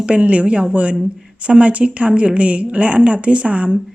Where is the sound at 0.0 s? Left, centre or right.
Right.